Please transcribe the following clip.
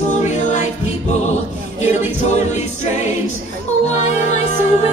Real life people, it'll be totally strange. Why am I so